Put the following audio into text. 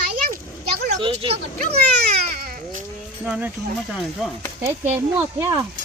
Thế ces muaj thiab.